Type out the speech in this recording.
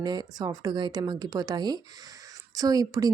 సాఫ్ట్గా అయితే మగ్గిపోతాయి. సో ఇప్పుడు.